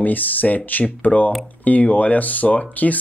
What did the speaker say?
7 Pro. E olha só que